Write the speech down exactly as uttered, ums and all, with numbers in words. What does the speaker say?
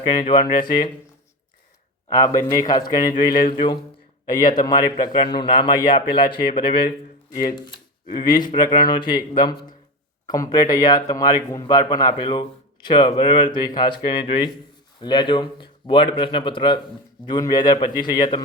કરીને જોવાનું રહેશે. આ બંને ખાસ કરીને જોઈ લેજો. અહીંયા તમારે પ્રકરણનું નામ અહીંયા આપેલા છે, બરાબર? એ વીસ પ્રકરણો છે, એકદમ કમ્પ્લીટ. અહીંયા તમારે ગુણભાર પણ આપેલો છે, બરાબર? તો એ ખાસ કરીને જોઈ લેજો. બોર્ડ પ્રશ્નપત્ર જૂન બે હજાર પચીસ અહીંયા તમને.